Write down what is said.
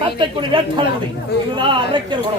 சாட்டைக்குடி வேட்டாடுவது இதுதான் அரக்கர் குணம்.